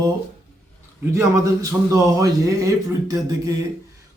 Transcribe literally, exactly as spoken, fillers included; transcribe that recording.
যদি আমাদের সন্দেহ হয় যে এই ফ্লুইডটা থেকে।